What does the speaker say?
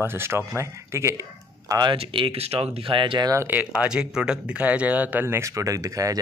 पास stock में, ठीक है। आज एक स्टॉक दिखाया जाएगा, आज एक प्रोडक्ट दिखाया जाएगा, कल नेक्स्ट प्रोडक्ट दिखाया जाएगा।